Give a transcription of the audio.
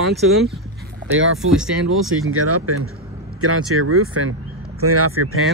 Onto them, they are fully standable, so you can get up and get onto your roof and clean off your panel.